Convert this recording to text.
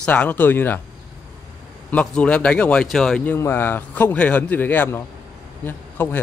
Sáng nó tươi như nào. Mặc dù là em đánh ở ngoài trời nhưng mà không hề hấn gì với các em nó nhé, không hề.